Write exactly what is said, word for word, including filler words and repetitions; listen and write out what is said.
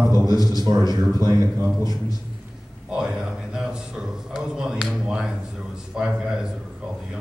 Of the list as far as your playing accomplishments? Oh yeah, I mean, that was sort of, I was one of the young lions. There was five guys that were called the Young.